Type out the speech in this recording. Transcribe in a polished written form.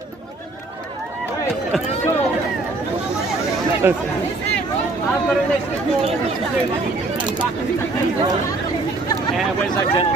I've got a list of more to do that need to come back in the cathedral. Where's that gentleman?